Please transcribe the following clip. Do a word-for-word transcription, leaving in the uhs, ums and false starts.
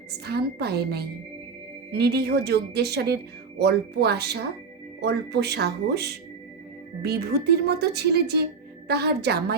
স্থান পায় নাই। নিরীহ যজ্ঞেশ্বরের অল্প আশা, অল্প সাহস, বিভূতির মতো ছেলে যে তাহার জামাই।